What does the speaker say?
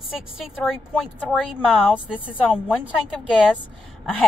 63.3 miles. This is on one tank of gas. I